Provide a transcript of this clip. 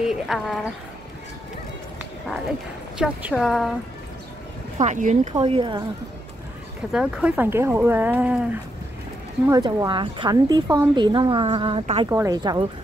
呢 judge 啊，法院區啊，其實個區份幾好嘅。咁佢就話近啲方便啊嘛，帶過嚟就。